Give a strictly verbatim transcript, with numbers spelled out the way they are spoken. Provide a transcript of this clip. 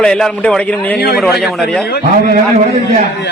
எல்லாரும் மட்டும் உடைக்கணும், நீ நீங்க மட்டும் உடைக்க மாட்டாரியா? அவங்க உடைஞ்சிருச்சா?